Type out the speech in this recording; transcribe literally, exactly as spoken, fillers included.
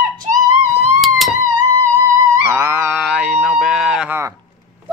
Ai, não berra.